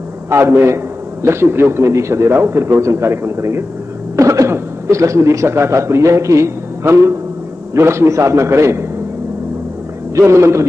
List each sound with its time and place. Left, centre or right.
0.3 s a man's voice: right
10.1 s a man's voice: right